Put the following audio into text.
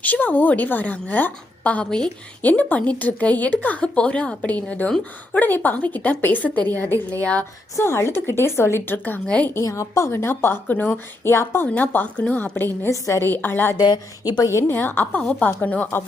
சிவா ஓடி வராங்க. பாவி என்ன பண்ணிட்டு இருக்க, எதுக்காக போற அப்படின்னதும் உடனே பாவிக்கிட்ட பேச தெரியாது இல்லையா, ஸோ அழுதுகிட்டே சொல்லிட்டு இருக்காங்க, என் அப்பாவை நான் பார்க்கணும், என் அப்பாவை நான் பார்க்கணும் அப்படின்னு. சரி அழாத, இப்போ என்ன அப்பாவை பார்க்கணும்.